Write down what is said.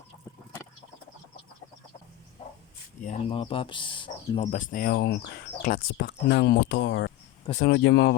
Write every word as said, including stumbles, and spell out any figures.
Yan mga paps, lumabas na yung clutch pack ng motor. Kasunod yung mga